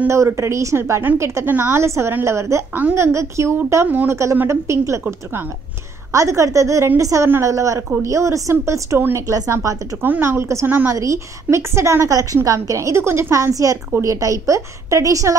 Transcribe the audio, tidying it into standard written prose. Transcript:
ஒரு traditional pattern கிட்டத்தட்ட 4 சவரனில் வருது. அங்கங்கே க்யூட்டாக 3 கல் மட்டும் பிங்க்கில் கொடுத்துருக்காங்க. அதுக்கு அடுத்தது 2 சவரன் அளவில் வரக்கூடிய ஒரு simple stone necklace தான் பார்த்துட்ருக்கோம். நான் உங்களுக்கு சொன்ன மாதிரி மிக்சடான கலெக்ஷன் காமிக்கிறேன். இது கொஞ்சம் ஃபேன்சியாக இருக்கக்கூடிய டைப்பு, ட்ரெடிஷ்னலாக.